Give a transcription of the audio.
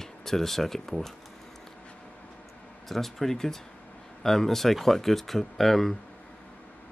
To the circuit board. So that's pretty good. I say quite good.